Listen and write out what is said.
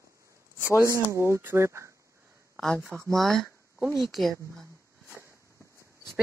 Folgenden Roadtrip einfach mal Gummi geben. Ich bin